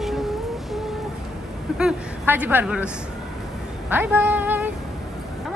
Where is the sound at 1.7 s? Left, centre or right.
Centre.